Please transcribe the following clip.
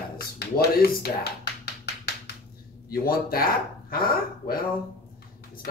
What is that? You want that? Huh? Well, it's